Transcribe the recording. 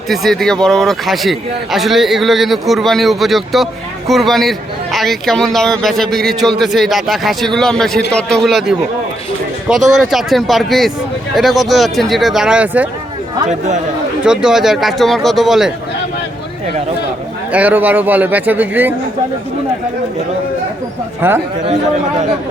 দেখতেছি এদিকে বড় বড় খাসি। আসলে এগুলো কিন্তু কুরবানি উপযুক্ত। কুরবানির আগে কেমন দামে বেচা বিক্রি চলতেছে এই দাতা খাসিগুলো, আমরা সেই তথ্যগুলো দিব। কত করে চাচ্ছেন পার পিস? এটা কত যাচ্ছেন যেটা দাঁড়ায় আছে? 14,000। কাস্টমার কত বলে? 11-12 বলে। বেচা বিক্রি? হ্যাঁ।